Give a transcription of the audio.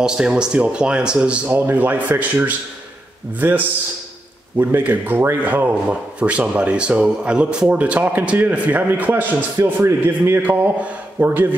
All stainless steel appliances, all new light fixtures. This would make a great home for somebody. So I look forward to talking to you. And if you have any questions, feel free to give me a call or give